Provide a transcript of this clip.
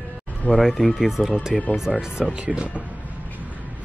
What I think these little tables are so cute.